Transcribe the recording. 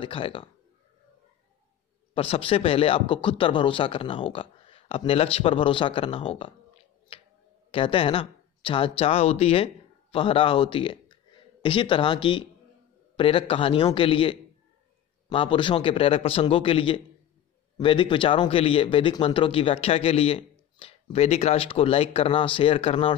दिखाएगा। पर सबसे पहले आपको खुद पर भरोसा करना होगा, अपने लक्ष्य पर भरोसा करना होगा। कहते हैं ना, जहाँ चाह होती है वहाँ राह होती है। इसी तरह की प्रेरक कहानियों के लिए, महापुरुषों के प्रेरक प्रसंगों के लिए, वैदिक विचारों के लिए, वैदिक मंत्रों की व्याख्या के लिए वैदिक राष्ट्र को लाइक करना, शेयर करना और।